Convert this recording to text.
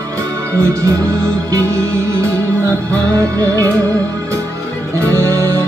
Would you be my partner?